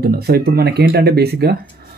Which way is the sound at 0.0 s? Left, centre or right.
Right.